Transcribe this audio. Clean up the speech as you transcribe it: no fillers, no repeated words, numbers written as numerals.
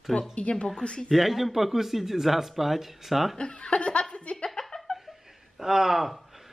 Idem pokúsiť? Ja idem pokúsiť zaspať sa. Á.